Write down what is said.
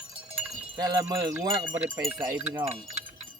แต่ละมื้องัวก็บ่ได้ไปไสพี่น้อง